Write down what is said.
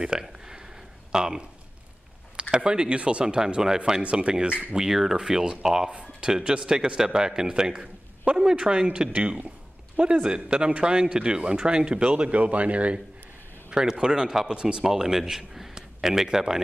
Thing. I find it useful sometimes when I find something is weird or feels off to just take a step back and think, what am I trying to do? What is it that I'm trying to do? I'm trying to build a Go binary, trying to put it on top of some small image, and make that binary.